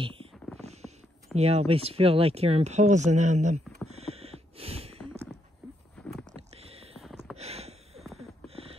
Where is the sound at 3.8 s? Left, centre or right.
Right.